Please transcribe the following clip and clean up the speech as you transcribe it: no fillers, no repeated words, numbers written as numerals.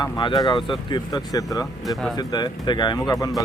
माझ्या गावचं तीर्थक्षेत्र जे प्रसिद्ध आहे ते गायमुख आपण.